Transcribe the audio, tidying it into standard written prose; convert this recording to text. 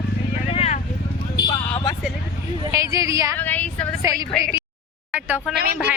এই যে রিয়া সেলিব্রিটি। আর তখন আমি ভাই।